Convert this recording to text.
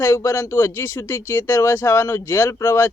થયું, પરંતુ હજી સુધી ચૈતર વસાવાનો જેલ પ્રવાસ.